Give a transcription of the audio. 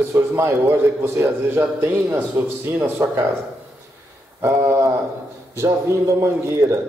Compressores maiores, é que você às vezes já tem na sua oficina, na sua casa. Já vindo a mangueira.